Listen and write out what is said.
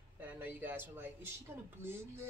That I know you guys were like, is she gonna blend